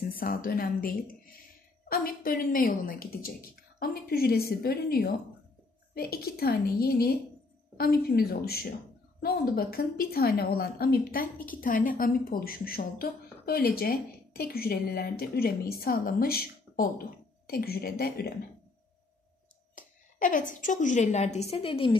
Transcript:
Sağ önemli değil. Amip bölünme yoluna gidecek. Amip hücresi bölünüyor ve iki tane yeni amipimiz oluşuyor. Ne oldu bakın, bir tane olan amipten iki tane amip oluşmuş oldu. Böylece tek hücrelilerde üremeyi sağlamış oldu. Tek hücrede üreme. Evet, çok hücrelilerde ise dediğimiz